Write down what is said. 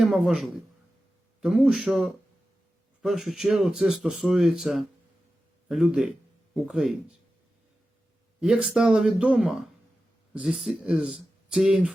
Тема важлива, тому що в першу чергу це стосується людей, українців. Як стало відомо з цієї